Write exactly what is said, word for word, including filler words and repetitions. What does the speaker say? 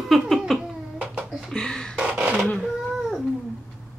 Mm.